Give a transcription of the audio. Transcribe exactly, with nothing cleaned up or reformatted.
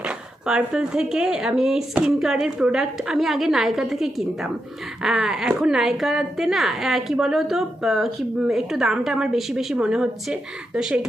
Purple থেকে আমি skin কেয়ারের প্রোডাক্ট আমি আগে নায়িকা থেকে কিনতাম, এখন নায়িকাতে না কী বলো তো, কি একটু দামটা আমার বেশি বেশি মনে হচ্ছে, তো সেই।